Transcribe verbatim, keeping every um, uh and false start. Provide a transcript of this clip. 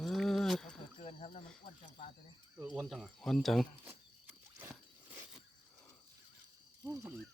อ เกินครับแล้วมันอ้วนจังปลาตัวนี้ เอออ้วนจังอ่ะ วันจัง